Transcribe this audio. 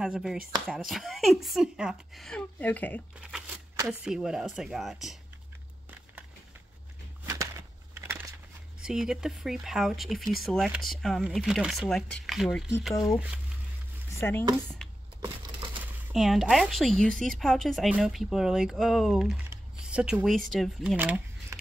Has a very satisfying snap. Okay, let's see what else I got. So you get the free pouch if you select, if you don't select your eco settings. And I actually use these pouches. I know people are like, oh, such a waste of, you know,